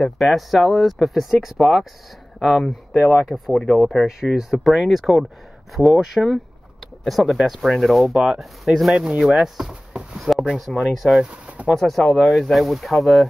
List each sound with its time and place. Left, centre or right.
0.0 s speech: centre
10.1 s drawer open or close: centre
10.6 s speech: centre
11.2 s speech: right
11.7 s speech: centre